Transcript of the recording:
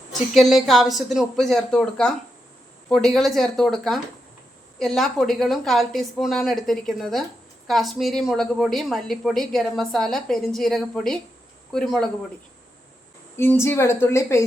ചിക്കനിലേക്ക് ആവശ്യത്തിന് ഉപ്പ് ചേർത്ത് കൊടുക്കാം. പൊടികൾ ചേർത്ത് കൊടുക്കാം. എല്ലാ പൊടികളും 1/4 ടീസ്പൂണാണ് എടുത്തിരിക്കുന്നത്. കാശ്മീരി മുളക് പൊടി, മല്ലിപ്പൊടി, ഗരം മസാല, പെരുംജീരകപ്പൊടി, കുരുമുളക് പൊടി, ഇഞ്ചി വെളുത്തുള്ളി പേസ്റ്റ്.